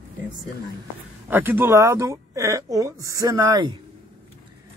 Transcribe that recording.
Tem o Senai. Aqui do lado é o Senai.